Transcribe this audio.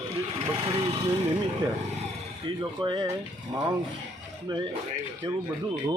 બકરી ઈદને નિમિત્તે એ લોકોએ માંસ ને એવું બધું.